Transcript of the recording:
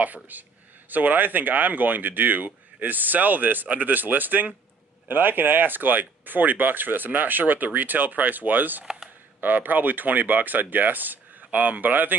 Offers. So what I think I'm going to do is sell this under this listing, and I can ask like 40 bucks for this. I'm not sure what the retail price was. Probably 20 bucks, I'd guess. But I think